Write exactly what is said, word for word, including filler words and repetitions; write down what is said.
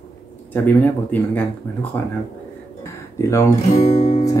จะ B minor ปกติเหมือนกันเหมือนทุกคอร์ดครับ ดีดลง